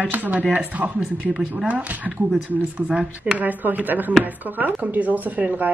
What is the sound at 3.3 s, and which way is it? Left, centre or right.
Speech, right.